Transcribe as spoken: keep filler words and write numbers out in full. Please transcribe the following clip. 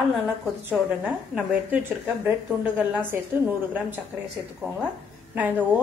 நல்லா கொதிச்ச உடனே நம்ம எடுத்து வச்சுருக்க பிரெட் துண்டுகள்லாம் சேர்த்து நூறு கிராம் சர்க்கரையை சேர்த்துக்கோங்க. நான் இந்த ஓ